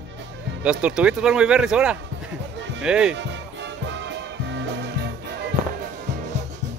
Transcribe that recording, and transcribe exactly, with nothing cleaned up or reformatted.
Los tortuguitos van muy berries ahora. Hey.